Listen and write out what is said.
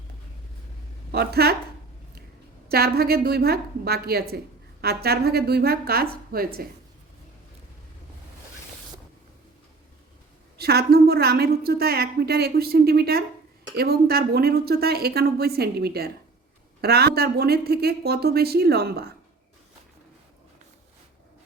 অর্থাৎ 4 ভাগের 2 ভাগ বাকি আছে আর 4 ভাগের 2 ভাগ কাজ হয়েছে। 7 নম্বর, রামের উচ্চতা 1 মিটার 21 সেন্টিমিটার এবং তার বোনের উচ্চতা 91 সেন্টিমিটার। রাম তার বোনের থেকে কত বেশি লম্বা?